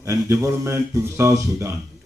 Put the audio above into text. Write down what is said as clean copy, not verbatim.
and development to South Sudan.